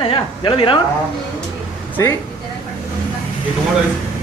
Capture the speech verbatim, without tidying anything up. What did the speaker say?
Allá. ¿Ya lo miraron? ¿Sí? ¿Y cómo lo hizo?